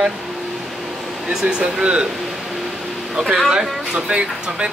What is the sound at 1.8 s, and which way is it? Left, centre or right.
Speech, right.